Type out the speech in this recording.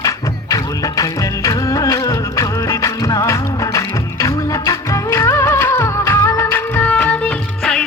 పూల కళ్ళల్లో కోరుకున్నది. పూల పక్కల్లో వాలమున్నది.